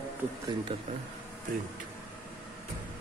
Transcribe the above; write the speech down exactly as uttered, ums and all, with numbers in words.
To printer print.